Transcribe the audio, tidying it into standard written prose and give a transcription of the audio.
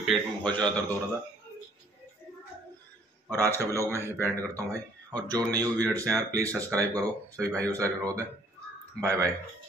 पेट में बहुत ज़्यादा दर्द हो रहा था। और आज का व्लॉग मैं यहीं पे एंड करता हूँ भाई। और जो न्यू व्यूअर्स हैं यार प्लीज़ सब्सक्राइब करो, सभी भाइयों से अनुरोध है। Bye bye.